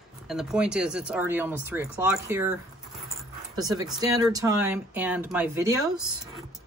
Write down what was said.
And the point is, it's already almost 3 o'clock here, Pacific Standard Time, and my videos.